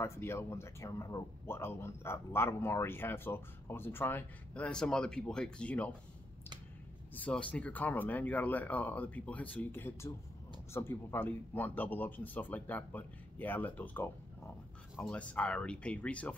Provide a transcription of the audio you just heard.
For the other ones. I can't remember what other ones. A lot of them I already have, so I wasn't trying. And then some other people hit because, you know, it's sneaker karma, man. You got to let other people hit so you can hit too. Some people probably want double ups and stuff like that, but yeah, I let those go. Unless I already paid resale.